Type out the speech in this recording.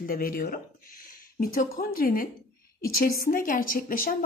Veriyorum. Mitokondrinin içerisinde gerçekleşen